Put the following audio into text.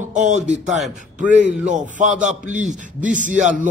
All the time. Pray, Lord, Father, please, this year, Lord.